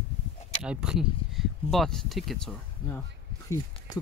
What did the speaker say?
I bought tickets, or yeah, pris.